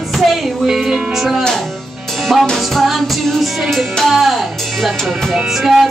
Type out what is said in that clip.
Say we didn't try. Mom was fine to say goodbye. Left her vet scar.